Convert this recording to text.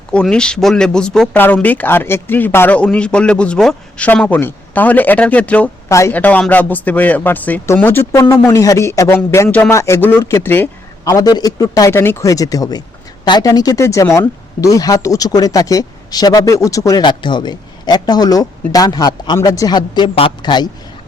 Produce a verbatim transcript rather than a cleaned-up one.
উনিশ বললে বুঝবো প্রারম্ভিক, আর একত্রিশ বারো উনিশ বললে বুঝবো সমাপনী। তাহলে এটার ক্ষেত্রেও তাই, এটাও আমরা বুঝতে পারছি। তো মজুত পণ্য মণিহারি এবং ব্যাংক জমা এগুলোর ক্ষেত্রে আমাদের একটু টাইটানিক হয়ে যেতে হবে। টাইটানিকেতে যেমন দুই হাত উঁচু করে তাকে সেভাবে উঁচু করে রাখতে হবে। একটা হলো ডান হাত, আমরা যে হাত দিয়ে ভাত খাই।